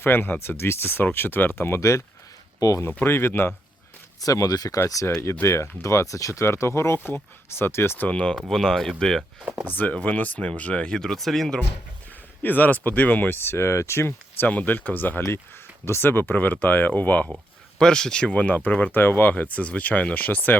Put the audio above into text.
Фенга — це 244 модель, повнопривідна. Це модифікація іде 24-го року. Соответственно, вона йде з виносним вже гідроциліндром. І зараз подивимось, чим ця моделька взагалі до себе привертає увагу. Перше, чим вона привертає увагу, це, звичайно, шосе.